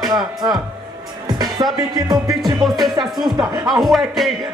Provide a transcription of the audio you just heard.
Sabe que no beat você se assusta. A rua é quem?